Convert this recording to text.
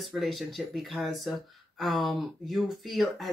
Relationship because you feel as